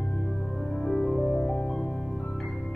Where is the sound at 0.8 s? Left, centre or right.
Centre.